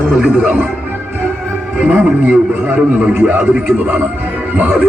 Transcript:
നൽകുന്നതാണ്. മാമണ്ണിയെ ഉപഹാരം നൽകി ആദരിക്കുന്നതാണ് മഹാദേവ.